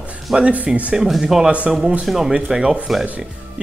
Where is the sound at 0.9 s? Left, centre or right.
Centre.